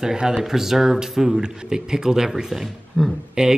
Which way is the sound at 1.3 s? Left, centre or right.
Centre.